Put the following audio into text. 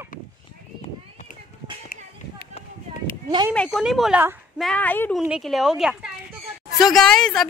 नहीं, मेरे को नहीं बोला, मैं आई ढूंढने के लिए, हो गया। So guys.